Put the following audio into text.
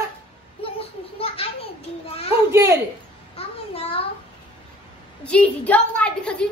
No, I didn't do that. Who did it? I don't know. Jeezy, don't lie because you